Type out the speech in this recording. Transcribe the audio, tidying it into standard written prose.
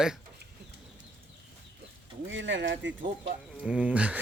ตรงนี้แหละนะที่ทุบอ่ะ อืม